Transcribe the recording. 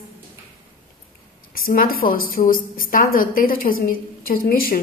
Smartphones to start the data transmission.